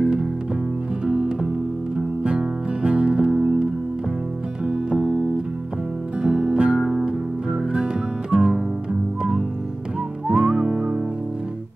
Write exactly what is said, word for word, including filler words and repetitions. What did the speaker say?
(no speech)